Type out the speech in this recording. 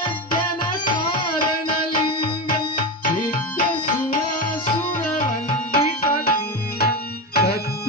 జన కారణలింగం సిద్ధసురాసురవందితలింగం.